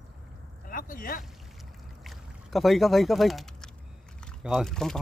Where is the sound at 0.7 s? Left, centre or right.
Left.